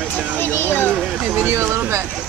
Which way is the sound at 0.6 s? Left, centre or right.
Left.